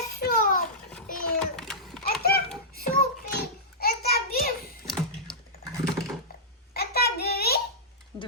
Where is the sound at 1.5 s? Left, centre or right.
Centre.